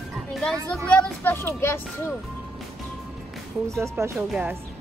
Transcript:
And guys, look, we have a special guest too. Who's the special guest?